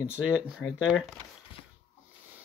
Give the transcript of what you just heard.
You can see it right there.